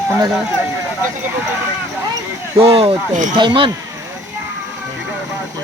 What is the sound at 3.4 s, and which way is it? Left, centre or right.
Speech, right.